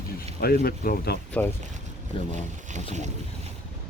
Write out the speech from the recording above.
A jednak prawda. Tak. Nie ma, a co mówić.